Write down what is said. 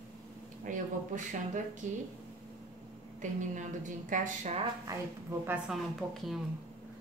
Aí eu vou puxando aqui, terminando de encaixar, aí vou passando um pouquinho.